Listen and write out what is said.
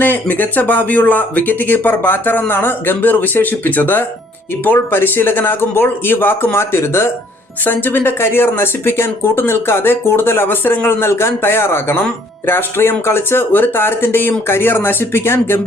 മികച്ച ഭാവിയുള്ള wicket keeper batter എന്നാണ് ഗംഭീർ വിശേഷിപ്പിച്ചത്. ഇപ്പോൾ പരിശീലകനാകുമ്പോൾ ഈ വാക്ക് മാറ്റരുത്. സഞ്ജുവിന്റെ കരിയർ നശിപ്പിക്കാൻ കൂട്ടുനിൽക്കാതെ കൂടുതൽ അവസരങ്ങൾ നൽകാൻ തയ്യാറാകണം. രാഷ്ട്രീയം കളിച്ച് ഒരു താരത്തിന്റെയും കരിയർ നശിപ്പിക്കാൻ ഗംഭീർ.